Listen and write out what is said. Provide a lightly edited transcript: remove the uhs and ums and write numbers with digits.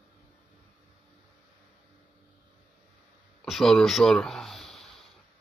Ușor, ușor.